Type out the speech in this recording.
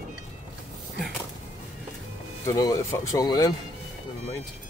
Don't know what the fuck's wrong with them. Never mind.